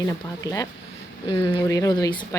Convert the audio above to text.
பார்க்கல. ஒரு 20 வயசு.